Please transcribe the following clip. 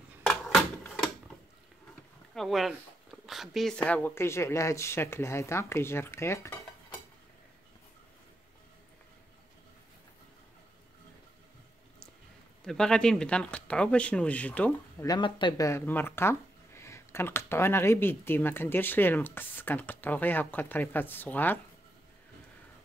هو الخبيز ها هو كيجي على هذا الشكل هذا، كيجي رقيق. دابا غادي نبدا نقطعو باش نوجدو على ما طيب المرقه. كنقطعو أنا غير بيدي، ما كنديرش ليه المقص، كنقطعو غير هكا طريفات صغار.